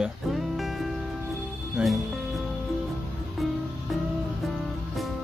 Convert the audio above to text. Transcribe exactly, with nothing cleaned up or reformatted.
Ya. Nah ini.